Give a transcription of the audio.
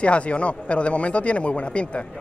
Si es así o no, pero de momento tiene muy buena pinta.